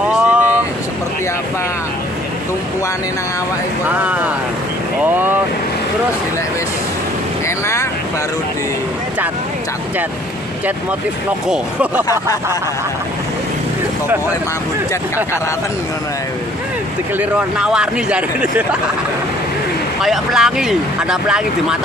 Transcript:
Oh. Seperti apa tumpuane nang awake koyo Ah. Oh, terus lek wis enak baru di cat. Cat. Cat motif nogo. Pokoknya mambu cat gak karaten ngono ae wis. Dikelir warna-warni jare. Kayak pelangi, ada pelangi di mata.